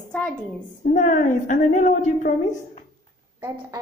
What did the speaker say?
Studies. Nice. And Aniela, what do you promise? That